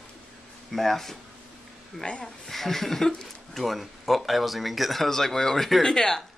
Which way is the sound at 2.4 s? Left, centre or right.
Centre.